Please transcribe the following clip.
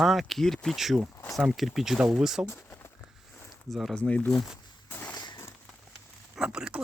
На кирпичу. Сам кирпич дав висол. Зараз знайду. Наприклад.